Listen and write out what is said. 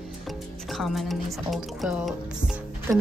It's common in these old quilts. The